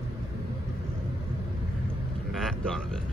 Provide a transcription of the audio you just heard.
Matt Donovan.